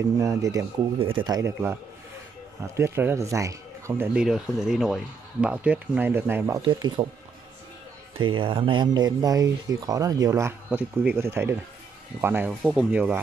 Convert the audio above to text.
Địa điểm cũ quý vị có thể thấy được là tuyết rơi rất là dày, không thể đi được, không thể đi nổi. Bão tuyết hôm nay, đợt này bão tuyết kinh khủng. Thì hôm nay em đến đây thì có rất là nhiều loa, có thể quý vị có thể thấy được này. Quả này vô cùng nhiều loa.